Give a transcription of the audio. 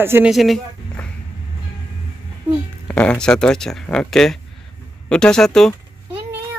Sini sini. Nih. Satu aja. Oke. Udah satu. Ini.